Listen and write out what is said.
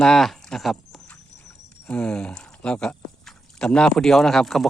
นานะครับ เออ ลาวก็ดำนาผู้เดียวนะครับ คำบ่